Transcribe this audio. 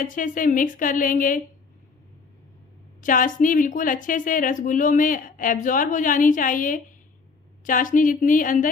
अच्छे से मिक्स कर लेंगे। चाशनी बिल्कुल अच्छे से रसगुल्लों में एब्जॉर्ब हो जानी चाहिए। चाशनी जितनी अंदर।